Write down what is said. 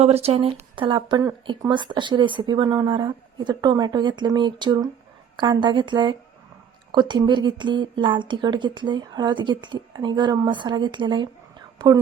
Our channel. त्याला आपण एक मस्त अशी रेसिपी बनवणार आहोत. इथं टोमॅटो घेतलं मी एक चिरून, कांदा घेतला आहे, कोथिंबीर घेतली, लाल तिखट घेतले, हळद घेतली आणि गरम मसाला घेतलेला आहे. फोडणी.